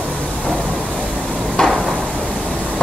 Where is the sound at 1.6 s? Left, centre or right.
Left.